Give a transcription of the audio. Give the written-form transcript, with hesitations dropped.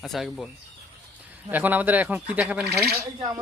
আচ্ছা, আগে বল। এখন আমাদের এখন কি দেখাবেন ভাই? এই যে।